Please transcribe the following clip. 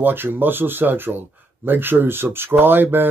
Watching Muscle Central. Make sure you subscribe and